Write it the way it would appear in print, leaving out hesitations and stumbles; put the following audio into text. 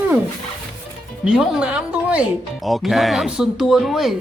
มีห้องน้ำด้วย มีห้องน้ำส่วนตัวด้วย